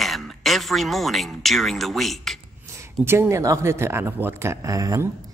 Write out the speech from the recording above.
Every morning during the week. អញ្ចឹងអ្នកទាំងអស់គ្នាត្រូវអនុវត្តការអាន។